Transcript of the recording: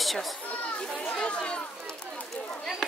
Сейчас.